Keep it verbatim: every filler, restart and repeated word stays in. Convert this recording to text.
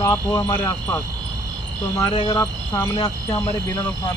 आप हो हमारे आसपास तो हमारे अगर आप सामने आ सकते हैं हमारे बिना नुकसान।